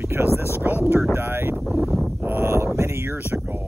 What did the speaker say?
Because this sculptor died many years ago.